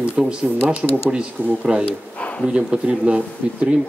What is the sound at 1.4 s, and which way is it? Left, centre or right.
Speech, left.